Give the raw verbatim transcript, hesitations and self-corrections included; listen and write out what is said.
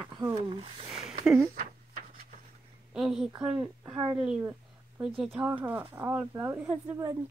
At home. And he couldn't hardly wait to tell her all about his adventure.